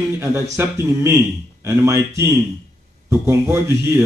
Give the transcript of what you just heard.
And accepting me and my team to converge here.